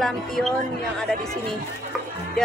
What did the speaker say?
Lampion yang ada di sini.